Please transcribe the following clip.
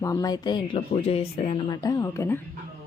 మా అమ్మ అయితే ఇంట్లో పూజ చేస్తుంది అన్నమాట. ఓకేనా.